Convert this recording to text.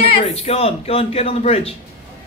The bridge. Go on, go on, get on the bridge.